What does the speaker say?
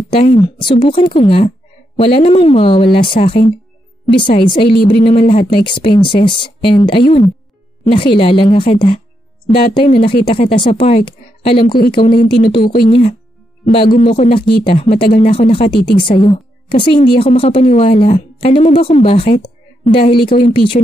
Time, subukan ko nga. Wala namang mawawala sa akin. Besides, ay libre naman lahat ng expenses. And ayun, nakilala nga kita. That time na nakita kita sa park, alam kong ikaw na yung tinutukoy niya. Bago mo ko nakita, matagal na ako nakatitig sa'yo. Kasi hindi ako makapaniwala. Alam mo ba kung bakit? Dahil ikaw yung picture.